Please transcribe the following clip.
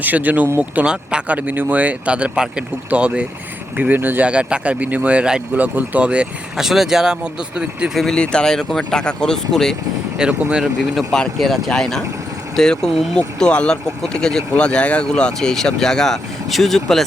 মানুষের জন্য উন্মুক্ত না, টাকার বিনিময়ে তাদের পার্কে ঢুকতে হবে, বিভিন্ন জায়গায় টাকার বিনিময়ে রাইডগুলো খুলতে হবে। আসলে যারা মধ্যস্থ ব্যক্তির ফ্যামিলি তারা এরকমের টাকা খরচ করে এরকমের বিভিন্ন পার্কে এরা যায় না। তো এরকম উন্মুক্ত আল্লাহর পক্ষ থেকে যে খোলা জায়গাগুলো আছে, এইসব জায়গা সুযোগ পেলে।